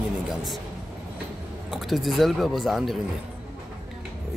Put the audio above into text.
ענין אינגאנצן. קוקט אויס די זעלבע אבער איז א אנדערע ענין.